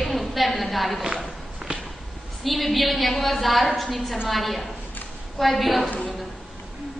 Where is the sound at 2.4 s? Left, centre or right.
Centre.